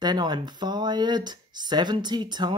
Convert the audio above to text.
Then I'm fired 70 times.